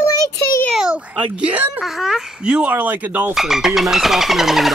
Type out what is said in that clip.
Way to you. Again? Uh-huh. You are like a dolphin. Are you a nice dolphin or a mean